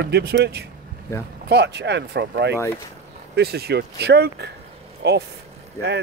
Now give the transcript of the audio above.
Dip switch, Yeah. Clutch and front brake. Right. This is your choke off, and